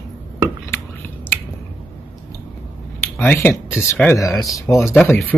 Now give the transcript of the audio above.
I can't describe that. It's definitely fruit.